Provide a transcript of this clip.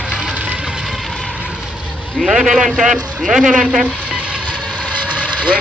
Model on top, model on top.